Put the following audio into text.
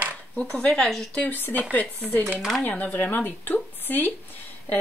Vous pouvez rajouter aussi des petits éléments. Il y en a vraiment des tout petits.